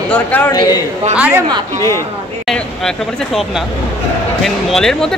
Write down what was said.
দরকারও নেই। আরে মা, অ্যাক্রোপলিসের টপ না, মেন মলের মধ্যে।